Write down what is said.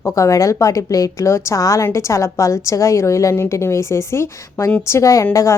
ఒక వెడల్పాటి ప్లేట్లో చాలా అంటే చాలా పల్చగా ఈ రొయ్యలన్నింటిని వేసేసి మంచిగా ఎండగా.